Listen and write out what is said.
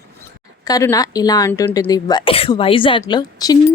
కరుణ ఇలా అంటుంటుంది, వైజాగ్లో చిన్న.